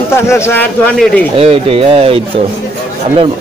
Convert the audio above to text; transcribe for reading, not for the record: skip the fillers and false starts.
এইটাই, এই তো আপনার।